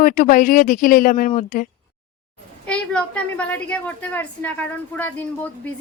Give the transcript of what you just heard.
একটু বাইরে দেখি লইলাম এর মধ্যে। এই ব্লগটা আমি বালাটিকে করতে পারছি না, কারণ পুরা দিন বহুত বিজি।